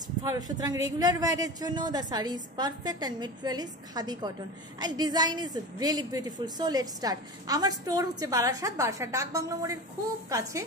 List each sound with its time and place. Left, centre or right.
0.2 s a woman's voice: centre